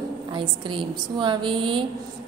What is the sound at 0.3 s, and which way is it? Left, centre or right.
A woman's voice, centre.